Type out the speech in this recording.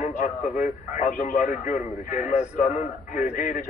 Atdığı addımları görmürük. Ermənistanın qeyri.